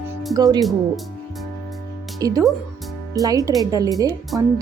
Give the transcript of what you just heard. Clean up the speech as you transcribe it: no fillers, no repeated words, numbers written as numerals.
ಗೌರಿ ಹೂವು. ಇದು ಲೈಟ್ ರೆಡ್ಡಲ್ಲಿದೆ. ಒಂದು.